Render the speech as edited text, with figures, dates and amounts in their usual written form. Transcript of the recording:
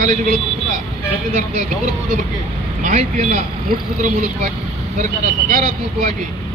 ಕಾಲೇಜುಗಳಲ್ಲೂ ಕೂಡ ಸಂವಿಧಾನದ ಗೌರವದ ಬಗ್ಗೆ ಮಾಹಿತಿಯನ್ನು ಮೂಡಿಸುವುದರ ಮೂಲಕವಾಗಿ ಸರ್ಕಾರ ಸಕಾರಾತ್ಮಕವಾಗಿ.